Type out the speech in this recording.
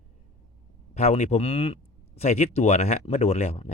พระองค์นี้ผมใส่ติดตัวนะฮะมาโดนแล้วนะ